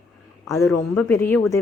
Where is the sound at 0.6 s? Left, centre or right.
Centre.